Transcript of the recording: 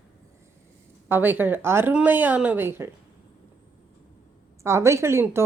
அவைகள் அருமையானவைகள். அவைகளின்.